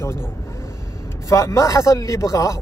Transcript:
وزنه هو. فما حصل اللي يبغاه.